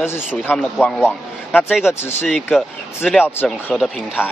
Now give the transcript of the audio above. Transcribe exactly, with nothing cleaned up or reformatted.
那是属于他们的官网。那这个只是一个资料整合的平台。